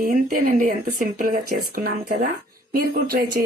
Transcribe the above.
ఇంతేనండి, ఎంత సింపుల్గా చేసుకున్నాం కదా. మీరు కూడా ట్రై చేయండి.